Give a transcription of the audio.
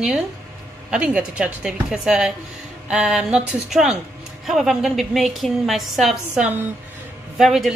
I didn't go to church today because I'm not too strong. However, I'm going to be making myself some very delicious.